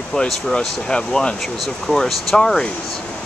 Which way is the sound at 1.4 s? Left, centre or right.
Centre.